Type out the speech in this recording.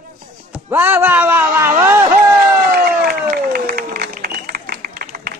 Wah, wah, wah, wah, wah.